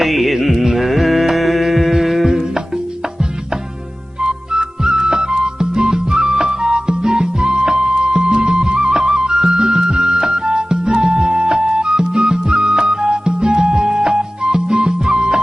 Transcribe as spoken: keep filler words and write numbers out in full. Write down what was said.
என்ன?